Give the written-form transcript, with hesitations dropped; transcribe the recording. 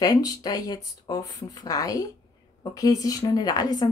Fenster jetzt offen frei. Okay, es ist noch nicht alles an.